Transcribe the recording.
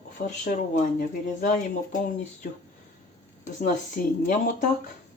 Фарширування. Вирізаємо повністю з насінням отак.